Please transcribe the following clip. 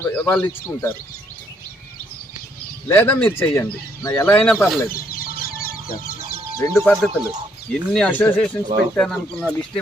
వాళ్ళు ఇచ్చుకుంటారు, లేదా మీరు చెయ్యండి, నా ఎలా అయినా పర్లేదు. రెండు పద్ధతులు. ఎన్ని అసోసియేషన్స్ పెట్టాను అనుకున్న లిస్ట్.